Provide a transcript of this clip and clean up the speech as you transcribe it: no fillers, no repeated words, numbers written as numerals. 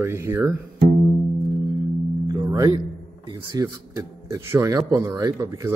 Right here, go right. You can see it's showing up on the right, but because